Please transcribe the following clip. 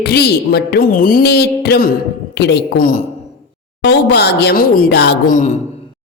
வெற்றி மற்றும் முன்னேற்றம் கிடைக்கும். சௌபாகியம் உண்டாகும்.